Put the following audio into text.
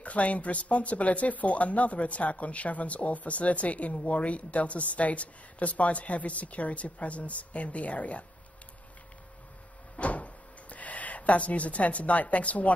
Claimed responsibility for another attack on Chevron's oil facility in Warri, Delta State, despite heavy security presence in the area. That's News at 10 tonight. Thanks for watching.